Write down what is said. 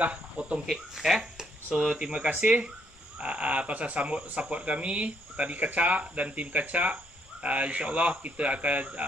Potong kek eh. So terima kasih pasal support kami tadi Kacak dan tim Kacak. InsyaAllah kita akan